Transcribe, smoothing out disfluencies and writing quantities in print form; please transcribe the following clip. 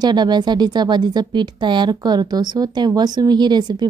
डब्यासाठी चपातीचं पीठ तयार करतो. सो तेव्हाच तुम्ही ही रेसिपी.